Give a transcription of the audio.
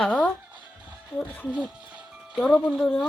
정신, 여러분들은.